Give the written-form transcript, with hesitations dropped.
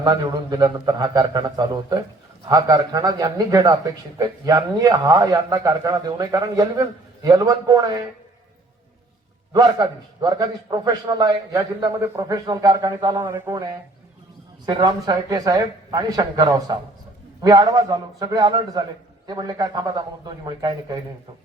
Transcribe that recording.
निवडून दिल्यानंतर हा कारखाना चालू होतोय. हा कारखाना यांनी घेणं अपेक्षित आहे. यांना कारखाना देऊ नये, कारण L1 कोण आहे? द्वारकाधीश. द्वारकाधीश प्रोफेशनल आहे. या जिल्ह्यामध्ये प्रोफेशनल कारखाने चालवणारे कोण आहे? श्रीराम शेळके साहेब आणि शंकरराव सावंत साहेब. मी आडवा झालो, सगळे अलर्ट झाले. ते म्हणले, काय, थांबा थांबा. उद्धवजी म्हणजे काय नाही, काही नाही. तो.